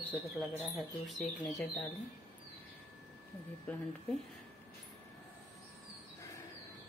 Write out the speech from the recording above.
खूबसूरत लग रहा है। दूर से एक नज़र डालें मेरे प्लांट पे।